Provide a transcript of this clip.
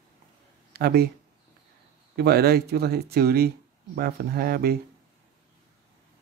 AB. Như vậy ở đây chúng ta sẽ trừ đi 3 phần 2 AB.